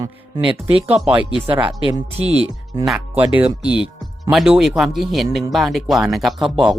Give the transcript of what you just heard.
Netflix ก็ปล่อยอิสระเต็มที่หนักกว่าเดิมอีก มาดูอีกความคิดเห็นหนึ่งบ้างดีกว่านะครับเขาบอก